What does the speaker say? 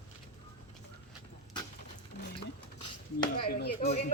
เหี่ยวใส่รถ